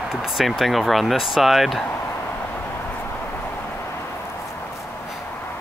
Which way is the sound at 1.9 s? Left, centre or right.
Left.